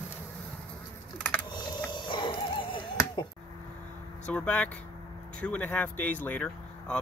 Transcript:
So we're back 2.5 days later.